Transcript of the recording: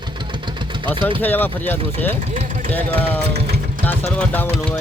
અસંખ્ય એવા ફરિયાદો છે કે કાં સર્વર ડાઉન હોય.